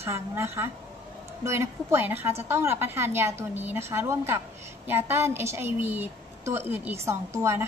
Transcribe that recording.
ครั้งนะคะ โดยผู้ป่วยนะคะจะต้องรับประทานยาตัวนี้นะคะ ร่วมกับยาต้าน HIV ตัวอื่นอีก 2 ตัวนะคะ